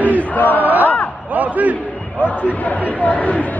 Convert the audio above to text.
Anticapitalista.